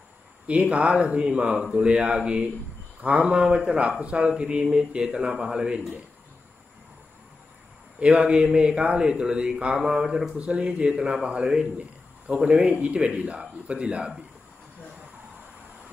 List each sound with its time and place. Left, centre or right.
0.5 s speech: right
3.3 s speech: centre
8.0 s speech: centre
11.0 s speech: centre
11.2 s a man's voice: centre